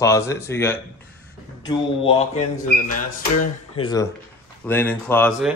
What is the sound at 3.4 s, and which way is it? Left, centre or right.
Speech, left.